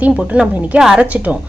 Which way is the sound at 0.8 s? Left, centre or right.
Centre.